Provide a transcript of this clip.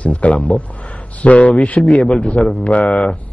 In Colombo. So we should be able to sort of